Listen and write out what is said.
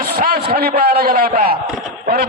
सास खाली पाहायला गेला होता. परंतु.